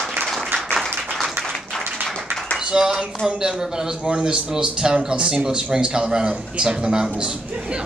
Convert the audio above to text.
So I'm from Denver, but I was born in this little town called Steamboat Springs, Colorado. It's up in the mountains.